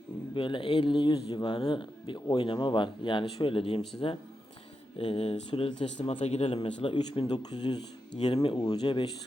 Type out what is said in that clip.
Böyle 50-100 civarı bir oynama var. Yani şöyle diyeyim size. Süreli teslimata girelim mesela 3920 UC.